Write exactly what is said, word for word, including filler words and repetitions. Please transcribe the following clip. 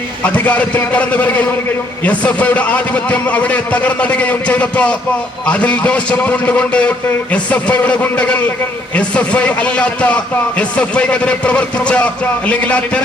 അധികാരത്തിൽ കടന്നു വരികയും എസ് എഫ് ഐയുടെ ആധിപത്യം അവിടെ തകർന്നടിയുകയും ചെയ്തപ്പോ അതിൽ രോഷം പൂണ്ടുകൊണ്ട് എസ് എഫ് ഐയുടെ ഗുണ്ടകൾ S F I അല്ലാത്ത, എസ് എഫ് ഐക്കെതിരെ പ്രവർത്തിച്ച അല്ലെങ്കിൽ ആ.